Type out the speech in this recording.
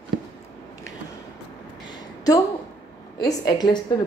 तो इस एक्लिप्स पे।